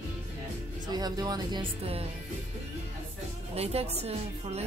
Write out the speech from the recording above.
So you have the one against the latex, for latex.